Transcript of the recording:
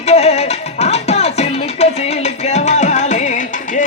ஆத்தா சில்லுக்க சிலுக்க வராளே.